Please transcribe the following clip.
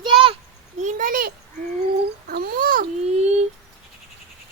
നീന്തല്. അമ്മു.